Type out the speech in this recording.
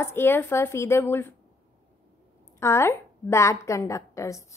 Air, fur, feather, wool are bad conductors.